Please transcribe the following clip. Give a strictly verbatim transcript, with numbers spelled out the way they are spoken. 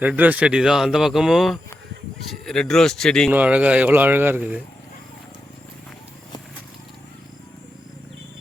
Red rose செடி தான். அந்த பக்கமும் ரெட் ரோஸ் செடி இன்னும் அழகாக, எவ்வளோ அழகாக இருக்குது.